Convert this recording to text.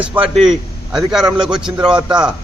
Party అధికారంలోకి వచ్చిన తర్వాత.